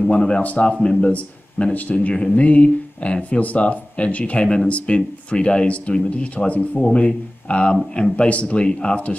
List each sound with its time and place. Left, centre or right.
0.1 s speech: left